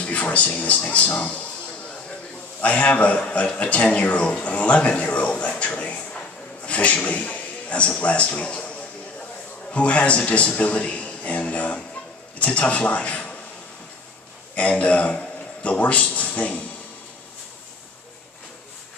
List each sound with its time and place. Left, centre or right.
0.0 s speech: left
2.6 s a man's voice: left
5.6 s a sound: left
8.0 s a man's voice: left
14.5 s a man's voice: left